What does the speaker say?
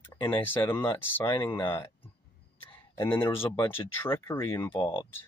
And I said, I'm not signing that. And then there was a bunch of trickery involved.